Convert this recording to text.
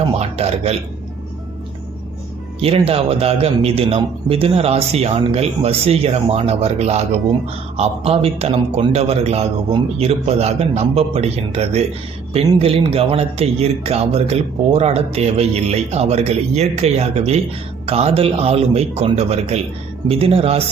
மாட்டார்கள். இரண்டாவதாக மிதுனம். மிதுன ராசி ஆண்கள் வசீகரமானவர்களாகவும் அப்பாவித்தனம் கொண்டவர்களாகவும் இருப்பதாக நம்பப்படுகின்றது. பெண்களின் கவனத்தை ஈர்க்க அவர்கள் போராட தேவையில்லை. அவர்கள் இயற்கையாகவே காதல் ஆளுமை கொண்டவர்கள். மிதுன ராசி.